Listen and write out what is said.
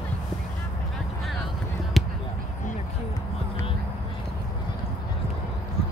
And they're cute.